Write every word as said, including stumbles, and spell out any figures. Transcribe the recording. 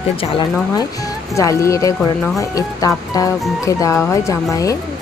জ্বালানো হয়, জ্বালিয়ে এটা ঘোরানো হয়, এর তাপটা মুখে দেওয়া হয় জামাইয়ের।